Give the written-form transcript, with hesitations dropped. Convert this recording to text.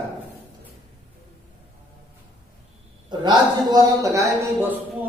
राज्य द्वारा लगाए गए वस्तुओं।